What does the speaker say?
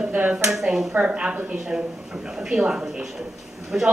The first thing, per application, appeal application, which